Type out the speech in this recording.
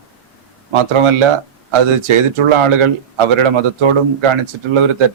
മാത്രമല്ല, അത് ചെയ്തിട്ടുള്ള ആളുകൾ അവരുടെ മതത്തോടും കാണിച്ചിട്ടുള്ള ഒരു തെറ്റാണ്.